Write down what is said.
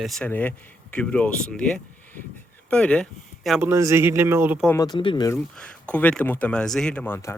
Seneye gübre olsun diye. Böyle. Yani bunların zehirli mi olup olmadığını bilmiyorum. Kuvvetle muhtemel zehirli mantar.